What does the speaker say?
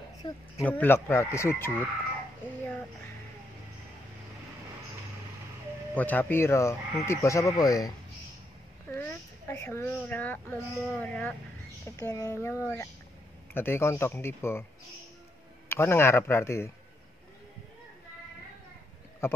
Sujud. Nyoblak berarti sujud. Iya. Bocah piro? Tiba sapa poe? Asam ora, memora, kekene ora. Berarti kontok tiba. Kok nang ngarep berarti?